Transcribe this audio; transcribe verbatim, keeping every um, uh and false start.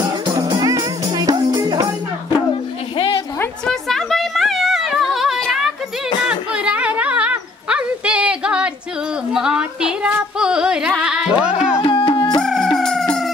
हे भन्छु सबै मायालु राख्दिन कुरा र अन्त्य गर्छु म तिर पुरा।